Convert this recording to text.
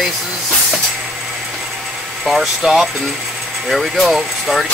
Bar stop, and there we go. Starting.